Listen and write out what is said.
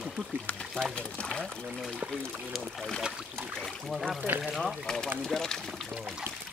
এইরকম সাইজ। পানি।